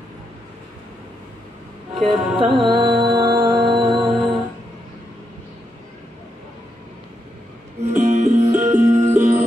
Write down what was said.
Keta.